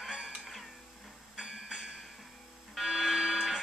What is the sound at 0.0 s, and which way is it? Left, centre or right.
Music, centre.